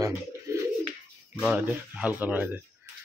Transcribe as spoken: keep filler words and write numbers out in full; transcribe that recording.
লড়াই দে, হালকা লড়াই দে।